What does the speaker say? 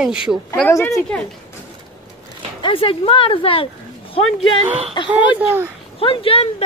Is jó. Meg az a cipő. Ez egy Marvel hangya.